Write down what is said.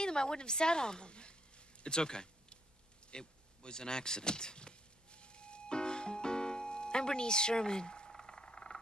Them, I wouldn't have sat on them. It's okay. It was an accident. I'm Bernice Sherman.